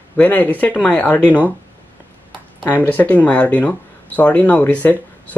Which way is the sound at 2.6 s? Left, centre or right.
Left.